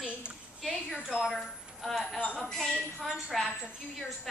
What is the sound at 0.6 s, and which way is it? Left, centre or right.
A woman's voice, centre.